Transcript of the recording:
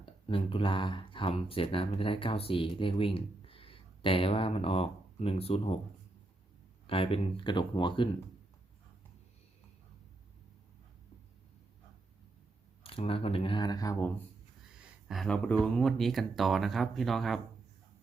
1 ตุลาทำเสร็จนะมันจะได้ 94 เลขวิ่ง แต่ว่ามันออก 106 กลายเป็นกระดกหัวขึ้น ข้างล่างก็ 15 นะครับผม เรามาดูงวดนี้กันต่อนะครับ พี่น้องครับ